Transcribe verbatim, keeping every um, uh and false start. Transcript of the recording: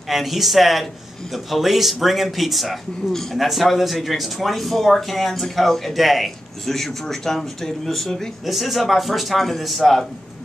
And he said, the police bring him pizza. And that's how he lives, and he drinks twenty-four cans of Coke a day. Is this your first time in the state of Mississippi? This is uh, my first time in this uh,